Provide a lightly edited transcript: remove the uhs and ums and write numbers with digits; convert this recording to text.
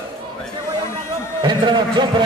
Entra en acción por